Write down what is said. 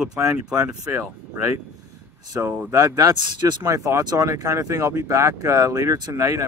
To plan, you plan to fail, right? So that's just my thoughts on it, kind of thing. I'll be back later tonight.